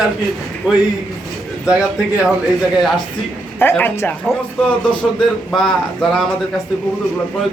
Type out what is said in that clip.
আর কি ওই জায়গা থেকে এখন এই জায়গায় আসছি। এবং সমস্ত দর্শকদের বা যারা আমাদের কাছ থেকে কবুতরগুলো ক্রয়।